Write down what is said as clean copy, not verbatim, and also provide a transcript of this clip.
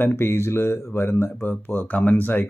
പേജിൽ വരുന്ന ഇപ്പോൾ കമൻസ് ആയിക്കോട്ടെ.